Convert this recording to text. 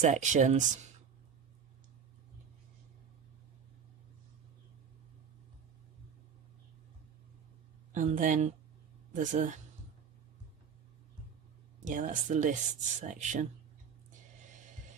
Sections. And then there's a, yeah, that's the list section.